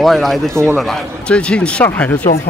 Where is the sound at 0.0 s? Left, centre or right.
Centre.